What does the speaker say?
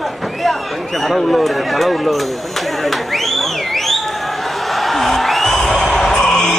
தலை உள்ள வருது, தலை உள்ள வருது.